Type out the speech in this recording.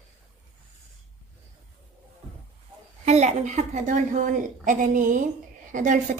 هلا بنحط هدول هون الأذنين، هدول.